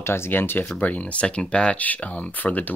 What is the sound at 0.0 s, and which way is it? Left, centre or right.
Speech, left.